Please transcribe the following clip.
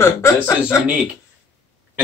This is unique.